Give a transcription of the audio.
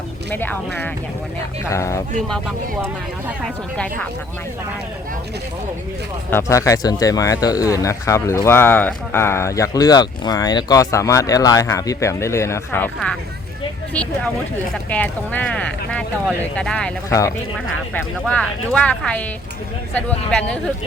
ไม่ได้เอามาอย่างวันเนี้ยแบบ ครับ ลืมเอาบางตัวมาเนาะถ้าใครสนใจถามหลังไมค์ก็ได้ ครับถ้าใครสนใจไม้ตัวอื่นนะครับ หรือว่าอยากเลือกไม้แล้วก็สามารถ add ไลน์หาพี่แปมได้เลยนะครับ ใช่ค่ะ ที่คือเอามือถือสแกนตรงหน้าจอเลยก็ได้ แล้วมันก็จะเด้งมาหาแปมแล้วว่าหรือว่าใครสะดวกอีกแบบนึงคือ